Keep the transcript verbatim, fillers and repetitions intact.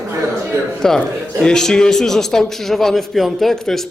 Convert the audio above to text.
Tak. Jeśli Jezus został ukrzyżowany w piątek, to jest.